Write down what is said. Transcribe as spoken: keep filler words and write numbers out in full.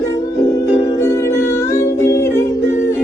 நிறைந்து.